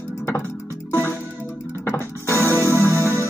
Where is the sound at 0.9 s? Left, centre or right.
Left.